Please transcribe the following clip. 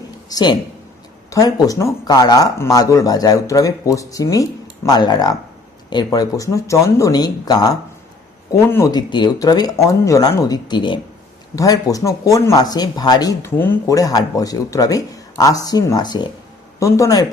সেন। থয়ের প্রশ্ন, কারা মাদল বাজায়? উত্তর হবে পশ্চিমী মাল্লারা। এরপরে প্রশ্ন, চন্দনী গাঁ কোন নদীর তীরে? উত্তর হবে অঞ্জনা নদীর তীরে। ধয়ের প্রশ্ন, কোন মাসে ভারী ধুম করে হাট বসে? উত্তর হবে আশ্বিন মাসে। দন্তনয়ের।